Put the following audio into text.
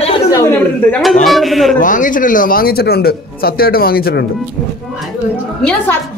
വാങ്ങിച്ചിട്ടില്ല, വാങ്ങിച്ചിട്ടുണ്ട്, സത്യമായിട്ട് വാങ്ങിച്ചിട്ടുണ്ട്. ഇങ്ങനെ.